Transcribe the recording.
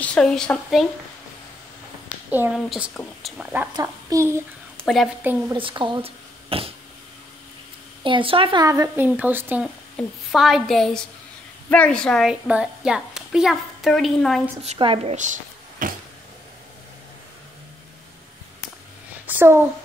Show you something. And I'm just going to my laptop, B, whatever thing, what it's called. And sorry if I haven't been posting in 5 days. Very sorry, but yeah, we have 39 subscribers. So